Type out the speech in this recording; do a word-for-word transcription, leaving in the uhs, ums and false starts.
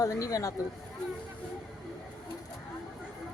নিবে না তো।